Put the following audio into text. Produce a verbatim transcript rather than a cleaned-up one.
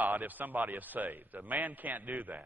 If somebody is saved. A man can't do that.